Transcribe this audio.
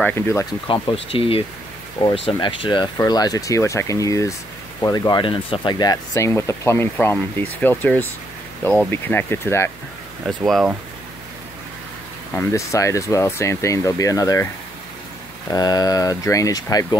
I can do like some compost tea or some extra fertilizer tea, which I can use for the garden and stuff like that. Same with the plumbing from these filters. They'll all be connected to that as well. On this side as well, same thing. There'll be another drainage pipe going.